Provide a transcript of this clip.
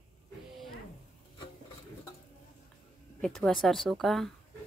बेथुआ सरसों का।